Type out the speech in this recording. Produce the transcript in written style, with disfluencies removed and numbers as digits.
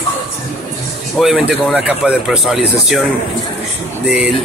Obviamente con una capa de personalización del